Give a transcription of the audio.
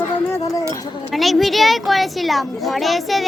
অনেক ভিডিওই করেছিলাম, ঘরে এসে।